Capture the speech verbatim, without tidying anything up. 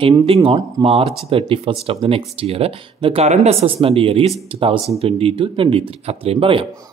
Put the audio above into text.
Ending on March thirty first of the next year. The current assessment year is two thousand twenty two twenty three. അത്രയും പറയാം.